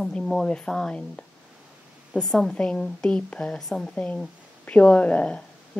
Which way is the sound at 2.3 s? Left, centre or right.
Centre.